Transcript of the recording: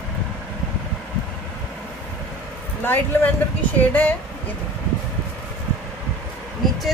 Light lavender की shade है, ये देखो नीचे।